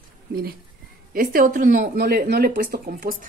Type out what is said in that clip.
Miren, este otro no le he puesto composta.